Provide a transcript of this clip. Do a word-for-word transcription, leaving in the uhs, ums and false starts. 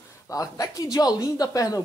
daqui de Olinda, Pernambuco.